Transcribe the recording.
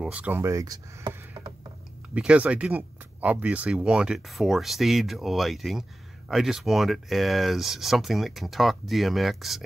Scumbags, because I didn't obviously want it for stage lighting. I just want it as something that can talk DMX.